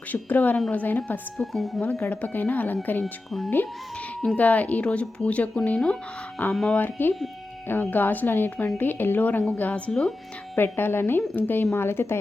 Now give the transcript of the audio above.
శుక్రవారం రోజైనా పసుపు కుంకుమలు గడపకైనా అలంకరించుకోండి. ఇంకా ఈరోజు పూజకు నేను అమ్మవారికి గాజులు అనేటువంటి ఎల్లో రంగు గాజులు పెట్టాలని ఇంకా ఈ మాలైతే.